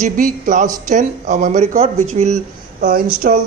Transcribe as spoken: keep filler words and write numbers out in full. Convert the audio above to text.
G B class ten uh, memory card, which will uh, install.